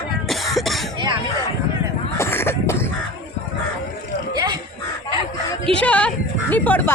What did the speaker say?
கிஷோர், நீ போடுப்பா.